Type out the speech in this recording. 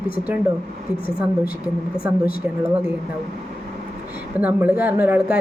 പ്പിച്ചിട്ടുണ്ടോ? തിരിച്ച് സന്തോഷിക്കാൻ, നമുക്ക് സന്തോഷിക്കാനുള്ള വകയുണ്ടാവും. ഇപ്പം നമ്മൾ കാരണം ഒരാൾ.